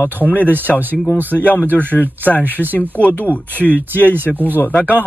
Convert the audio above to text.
同类的小型公司，要么就是暂时性过渡去接一些工作，那刚好。